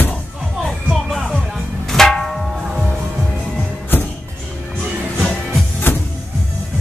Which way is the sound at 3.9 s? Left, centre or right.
Left.